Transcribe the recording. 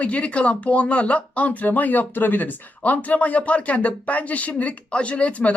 Geri kalan puanlarla antrenman yaptırabiliriz. Antrenman yaparken de bence şimdilik acele etmeden.